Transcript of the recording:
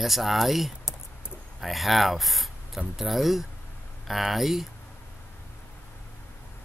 Yes, I have ត្រឹមត្រូវ I.